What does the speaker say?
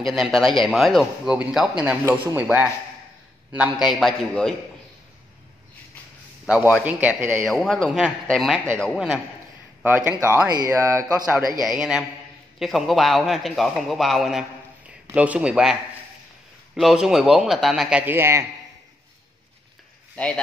Cho anh em ta lấy giày mới luôn, Robin Cốc nha anh em, lô số 13, 5 cây 3,5 triệu. Đầu bò chén kẹp thì đầy đủ hết luôn ha, tem mát đầy đủ anh em. Rồi trắng cỏ thì có sao để vậy anh em, chứ không có bao ha, trắng cỏ không có bao anh em. Lô số 13. Lô số 14 là Tanaka chữ A. Đây.